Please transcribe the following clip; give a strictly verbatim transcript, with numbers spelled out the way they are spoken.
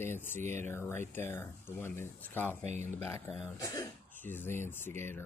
The instigator right there, the one that's coughing in the background. She's the instigator.